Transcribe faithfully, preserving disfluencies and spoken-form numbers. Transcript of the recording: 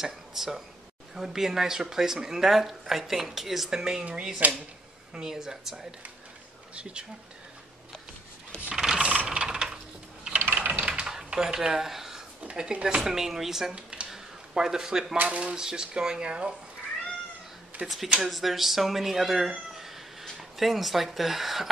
So that would be a nice replacement. And that, I think, is the main reason Mia's outside. She checked. But uh, I think that's the main reason why the flip model is just going out. It's because there's so many other things like the